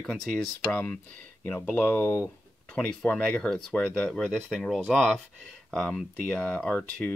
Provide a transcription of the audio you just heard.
Frequencies from, you know, below 24 megahertz where this thing rolls off, the R2.